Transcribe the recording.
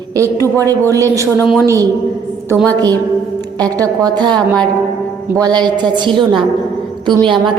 একটু পরে বললেন, শোনো মণি, তোমাকে একটা কথা আমার বলার ইচ্ছা ছিল না, তুমি আমাকে।